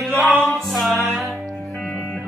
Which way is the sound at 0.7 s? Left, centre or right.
Centre.